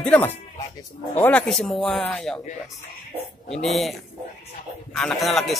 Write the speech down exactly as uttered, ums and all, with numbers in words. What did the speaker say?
Tidak, Mas? Laki semua. Oh, laki semua ya Allah, Mas. Ini anaknya laki.